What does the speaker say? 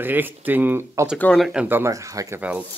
Richting Alter Corner en dan naar Hekkenveld.